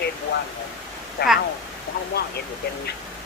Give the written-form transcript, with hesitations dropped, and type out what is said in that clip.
บัวนั่นแต่เฮามองเห็นอยู่เป็น